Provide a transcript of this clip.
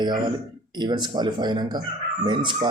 కావాలి. Events qualify అయినాక men's.